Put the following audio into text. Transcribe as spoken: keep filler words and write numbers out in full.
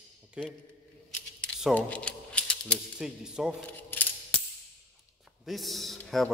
Okay, so let's take this off. This have a